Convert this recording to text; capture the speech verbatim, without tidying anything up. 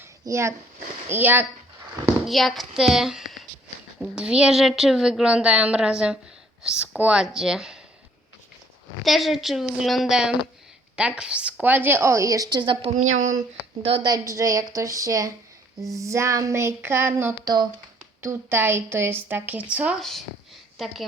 Jak, jak, jak te dwie rzeczy wyglądają razem w składzie. Te rzeczy wyglądają tak w składzie. O, jeszcze zapomniałem dodać, że jak to się zamyka, no to tutaj to jest takie coś. Takie.